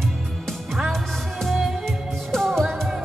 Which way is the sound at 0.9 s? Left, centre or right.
Centre.